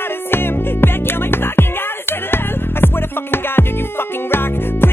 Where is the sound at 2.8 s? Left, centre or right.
Left.